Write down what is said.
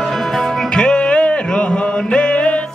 के रहने।